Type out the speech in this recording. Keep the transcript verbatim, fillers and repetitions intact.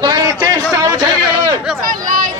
嚟接受懲罰。出嚟。